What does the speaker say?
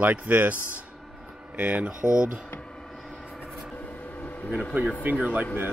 Like this and hold. You're going to put your finger like this.